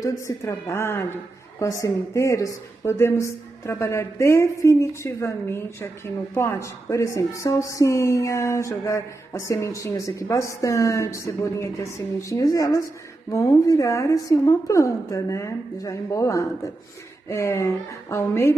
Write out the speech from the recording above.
Todo esse trabalho com as sementeiras, podemos trabalhar definitivamente aqui no pote. Por exemplo, salsinha, jogar as sementinhas aqui bastante, cebolinha aqui as sementinhas, e elas vão virar assim uma planta, né? Já embolada. Almeida.